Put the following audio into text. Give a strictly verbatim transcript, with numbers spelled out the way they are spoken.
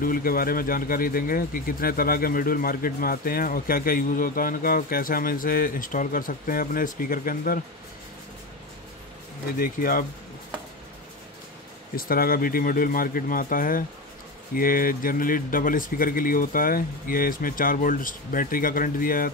Module के बारे में जानकारी देंगे कि कितने तरह के मॉड्यूल मार्केट में आते हैं और क्या क्या यूज़ होता है इनका और कैसे हम इसे इंस्टॉल कर सकते हैं अपने स्पीकर के अंदर। ये देखिए आप, इस तरह का BT module market में आता है। ये generally double speaker के लिए होता है। ये इसमें चार वोल्ट बैटरी का करंट दिया।